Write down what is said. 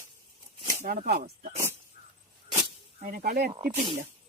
ഇതാണിപ്പോ അവസ്ഥ. അതിനേക്കാളും ഇരട്ടിപ്പില്ല.